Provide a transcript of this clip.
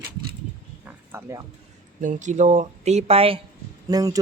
ตัดแล้ว 1 กิโลตีไป